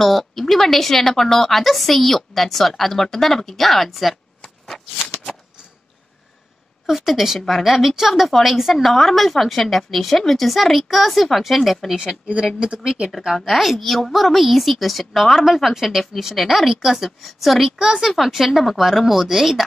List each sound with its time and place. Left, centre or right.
0.0 s a woman's voice: centre
4.7 s shuffling cards: centre
7.0 s a woman's voice: centre
12.5 s speech: right
13.3 s a woman's voice: centre